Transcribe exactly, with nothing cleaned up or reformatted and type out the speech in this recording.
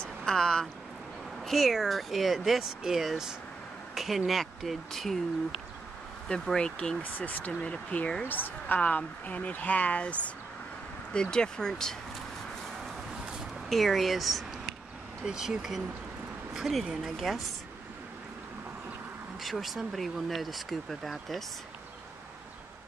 Uh, here, is, this is connected to the braking system, it appears, um, and it has the different areas that you can put it in, I guess. I'm sure somebody will know the scoop about this.